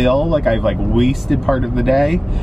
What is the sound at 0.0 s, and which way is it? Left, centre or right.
Speech, centre.